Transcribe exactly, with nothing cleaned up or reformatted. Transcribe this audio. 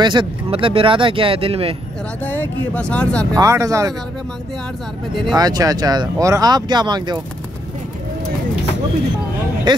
वैसे मतलब इरादा क्या है दिल में? इरादा है कि बस आठ हज़ार रुपये। आठ हज़ार रुपये मांगते हैं, आठ हज़ार रुपये देने। अच्छा अच्छा, और आप क्या मांगते हो?